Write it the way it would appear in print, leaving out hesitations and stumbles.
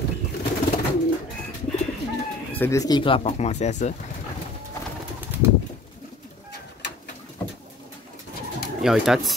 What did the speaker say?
Să deschid clapa acum să iasă. Ia uitați.